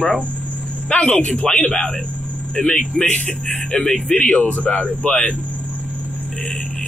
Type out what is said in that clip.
Bro. Now I'm gonna complain about it and make videos about it, but.